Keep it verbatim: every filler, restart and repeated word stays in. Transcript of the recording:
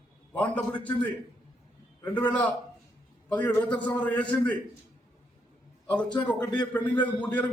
Bond డబ్బులు ఇచ్చింది. రెండు వేల పదిహేడు వేతన సవరణ చేసింది. వాళ్ళు వచ్చాక ఒక డిఏ పెండింగ్ లేదు, మూడు డిఏలు.